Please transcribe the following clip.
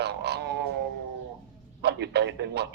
เอ้า มันสิไปเป็นงวด